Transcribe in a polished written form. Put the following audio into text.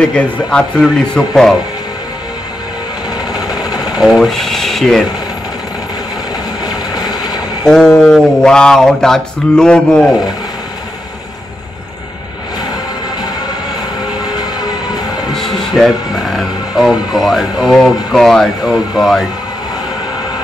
Is absolutely superb. Oh shit. Oh wow, that's slow-mo. Shit, man. Oh god. Oh god. Oh god.